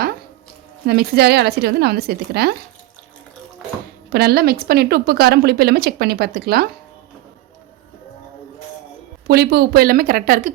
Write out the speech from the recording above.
இந்த மிக்ஸி ஜாரே அலசிட்டு வந்து நான் வந்து சேர்த்துக்கிறேன். இப்போ நல்லா மிக்ஸ் பண்ணிவிட்டு உப்பு, காரம், புளிப்பு எல்லாமே செக் பண்ணி பார்த்துக்கலாம். புளிப்பு, உப்பு எல்லாமே கரெக்டாக இருக்குது.